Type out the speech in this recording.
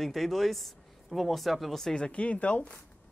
32. Eu vou mostrar para vocês aqui, então.